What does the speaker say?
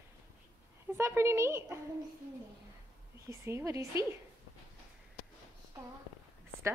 Is that pretty neat? I'm gonna see now. You see? What do you see? Stuff. Stuff.